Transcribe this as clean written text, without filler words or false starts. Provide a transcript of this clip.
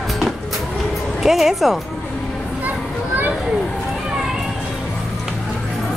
¿Qué es eso?